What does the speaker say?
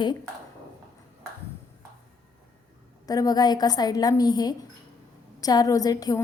तर बघा, एका साईडला मी हे 4 रोजेट ठेवून.